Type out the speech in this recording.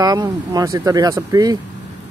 Masih terlihat sepi.